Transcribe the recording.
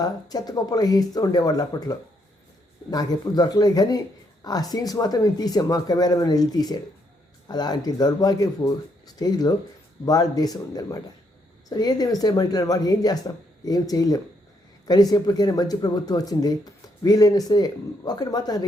చెత్త కుప్పలో వేస్తూ ఉండేవాళ్ళు అప్పట్లో. నాకు ఎప్పుడు దొరకలేదు, కానీ ఆ సీన్స్ మాత్రం మేము తీసాం, మా కెమెరామెన్ వెళ్ళి తీశాడు. అలాంటి దౌర్భాగ్యపు స్టేజ్లో భారతదేశం ఉందన్నమాట. సరే, ఏదేమైనా సరే మరి ఇట్లాంటి వాటి ఏం చేస్తాం, ఏం చేయలేం. కనీసం ఎప్పటికైనా మంచి ప్రభుత్వం వచ్చింది, వీలైనా సరే ఒకటి మాత్రం.